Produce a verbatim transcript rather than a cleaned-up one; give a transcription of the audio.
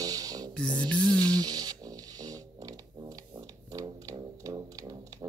Bzz, bzz.